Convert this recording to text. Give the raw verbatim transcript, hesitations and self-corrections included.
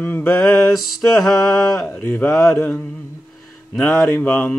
Bäste här i världen. När invandringen.